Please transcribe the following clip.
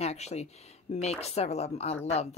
Actually make several of them. I love